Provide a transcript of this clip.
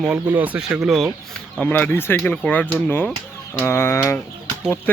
মলগুলো আছে সেগুলো আমরা রিসাইকেল করার জন্য প্রত্যেক।